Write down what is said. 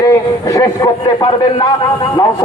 শেষ করতে পারবেন না।